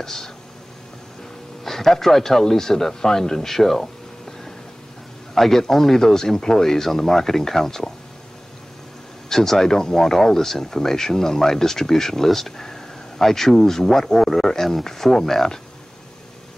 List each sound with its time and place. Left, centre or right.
0.0 s speech: centre
1.6 s speech: centre
5.3 s speech: centre
9.3 s speech: centre